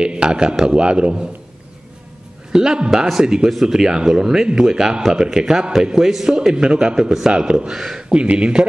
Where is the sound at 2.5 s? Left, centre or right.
Centre.